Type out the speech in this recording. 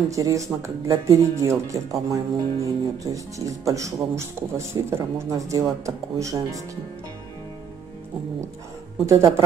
Интересно, как для переделки, по моему мнению. То есть из большого мужского свитера можно сделать такой женский. Вот. Вот это.